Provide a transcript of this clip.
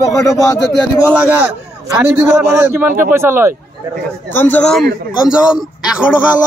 পকেটৰ পৰা যেতিয়া দিব লাগে আমি দিব পাৰিম। কিমানকৈ পইচা লয়? কমচে কম 100 টকা।